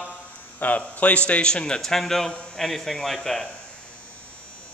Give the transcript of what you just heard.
PlayStation, Nintendo, anything like that.